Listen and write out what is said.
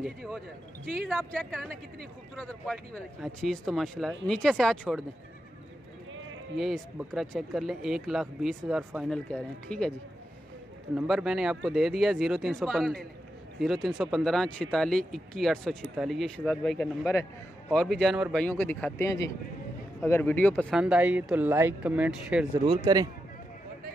जी, हो जाएगा। चीज़ आप चेक करें ना, कितनी खूबसूरत और क्वालिटी वाली। हाँ, चीज़ तो माशाल्लाह। नीचे से हाथ छोड़ दें। ये इस बकरा चेक कर लें, 1,20,000 फाइनल कह रहे हैं। ठीक है जी, तो नंबर मैंने आपको दे दिया, 0315 03154621846, ये शहजाद भाई का नंबर है। और भी जानवर भाइयों को दिखाते हैं जी। अगर वीडियो पसंद आई तो like, comment, share ज़रूर करें।